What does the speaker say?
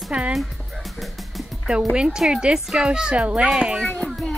Pen. The Winter Disco Chalet.